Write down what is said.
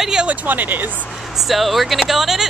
Idea which one it is. So we're gonna go on an